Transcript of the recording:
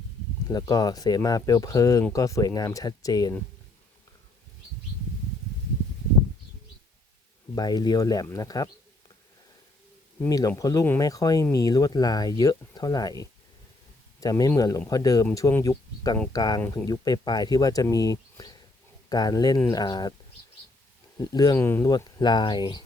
แล้วก็เสมาเปลวเพลิงก็สวยงามชัดเจน ใบเรียวแหลมนะครับ มีหลวงพ่อรุ่งไม่ค่อยมีลวดลายเยอะเท่าไหร่ จะไม่เหมือนหลวงพ่อเดิมช่วงยุคกลางๆถึงยุคปลายๆที่ว่าจะมี การเล่น เรื่องลวดลาย